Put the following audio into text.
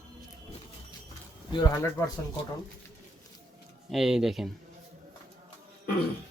Pure 100% cotton. এই দেখেন।